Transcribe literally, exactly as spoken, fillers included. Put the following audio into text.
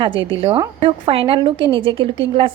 সাজিয়ে দিল। ফাইনাল লুকে নিজেকে লুকিং গ্লাস।